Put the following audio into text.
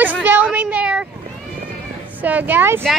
Was filming there. So guys.